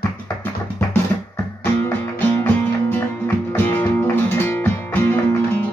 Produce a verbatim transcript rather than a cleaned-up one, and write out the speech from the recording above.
(no speech)